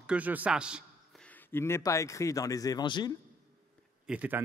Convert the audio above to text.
Que je sache, il n'est pas écrit dans les évangiles, et c'est un